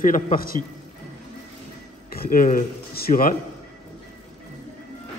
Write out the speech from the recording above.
Fait la partie surale.